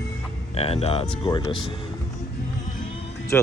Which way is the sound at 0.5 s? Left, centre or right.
Centre.